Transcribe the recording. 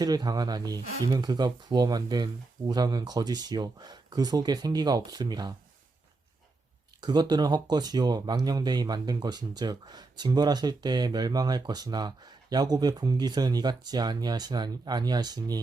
당하나니 이는 그가 부어 만든 우상은 거짓이요 그 속에 생기가 없음이라. 그것들은 헛것이요 망령되이 만든 것인즉 징벌하실 때에 멸망할 것이나 야곱의 분깃은 이같지 아니하시니.